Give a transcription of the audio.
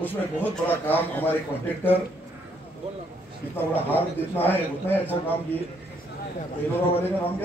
उसमें बहुत बड़ा काम हमारे कॉन्ट्रैक्टर, इतना बड़ा हार जितना है उतना ही अच्छा काम किए। एलोरा वाले का नाम क्या?